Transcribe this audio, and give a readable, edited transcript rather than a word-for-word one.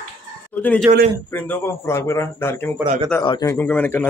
तो जो नीचे वाले परिंदों को खुराक वगैरह डाल के मैं ऊपर आ गया था, आके क्योंकि मैंने करना।